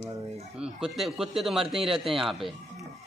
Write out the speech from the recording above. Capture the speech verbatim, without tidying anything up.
कुत्ते कुत्ते तो मरते ही रहते हैं यहाँ पे।